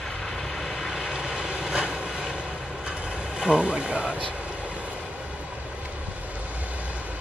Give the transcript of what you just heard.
Oh my gosh.